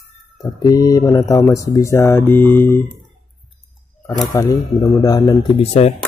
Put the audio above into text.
Tapi mana tahu masih bisa di kali, mudah-mudahan nanti bisa ya.